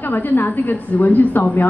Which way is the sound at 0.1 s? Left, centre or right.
Left.